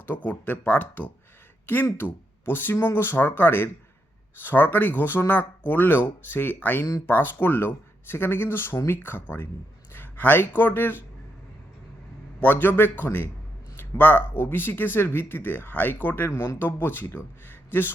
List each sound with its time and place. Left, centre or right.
0.0 s speech: left
12.4 s speech: left
17.5 s a sound: left